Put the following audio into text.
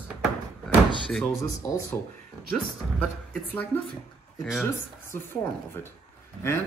I see. So this also just, but it's like nothing. It's just the form of it. And